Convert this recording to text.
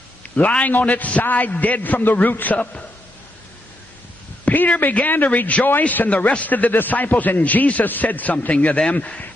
Lying on its side, dead from the roots up. Peter began to rejoice, and the rest of the disciples, and Jesus said something to them.